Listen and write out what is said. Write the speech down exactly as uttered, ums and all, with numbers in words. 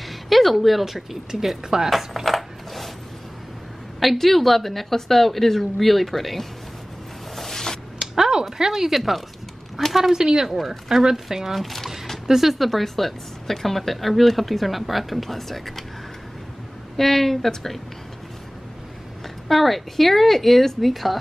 It is a little tricky to get clasped. I do love the necklace though. It is really pretty. Oh, apparently you get both. I thought it was an either or. I read the thing wrong. This is the bracelets that come with it. I really hope these are not wrapped in plastic. Yay, that's great. All right, here is the cuff.